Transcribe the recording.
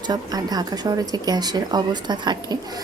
আর ঢাকা শহরে যে গ্যাসের অবস্থা থাকে।